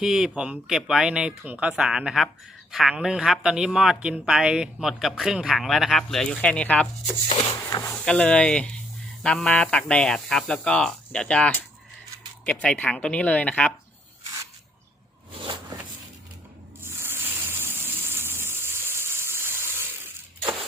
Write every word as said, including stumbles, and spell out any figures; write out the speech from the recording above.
ที่ผมเก็บไว้ในถุงข้าวสารนะครับ ถังหนึ่งครับ ตอนนี้มอดกินไปหมดกับครึ่งถังแล้วนะครับ เหลืออยู่แค่นี้ครับ ก็เลย นำมาตากแดดครับ แล้วก็เดี๋ยวจะ เก็บใส่ถังตัวนี้เลยนะครับ